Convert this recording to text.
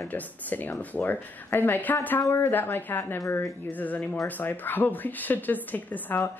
Just sitting on the floor. I have my cat tower that my cat never uses anymore, so I probably should just take this out.